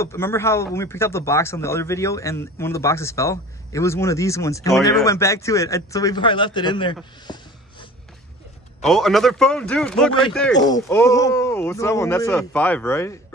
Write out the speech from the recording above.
Remember how when we picked up the box on the other video and one of the boxes fell? It was one of these ones, and we never went back to it, so we probably left it in there. Oh, another phone, dude. Look right there. Oh, Oh, what's that one? That's a 5, right?